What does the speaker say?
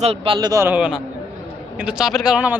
পারলে তো আর হবে না, কিন্তু চাপের কারণে আমাদের।